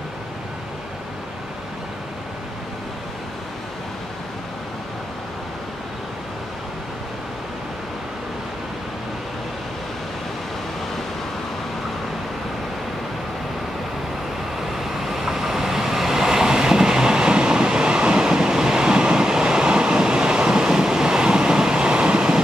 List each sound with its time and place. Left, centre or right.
14.8 s vehicle: centre; by 18.3 s right
18.3 s train: centre